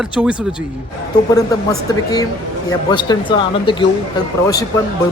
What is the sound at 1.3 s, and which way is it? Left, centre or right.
A man's voice, centre.